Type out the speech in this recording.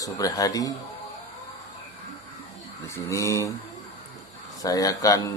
Suprihadi. Di sini saya akan